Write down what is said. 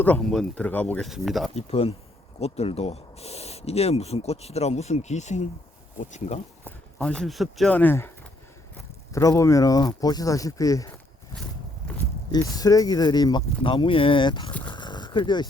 한번 들어가 보겠습니다. 잎은 꽃들도 이게 무슨 꽃이더라? 무슨 기생 꽃인가? 안심습지 안에 들어보면은 보시다시피 이 쓰레기들이 막 나무에 다 걸려.